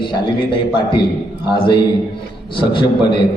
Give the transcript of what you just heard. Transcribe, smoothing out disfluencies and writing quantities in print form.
शालिनीताई पाटील आजही सक्षमपणे.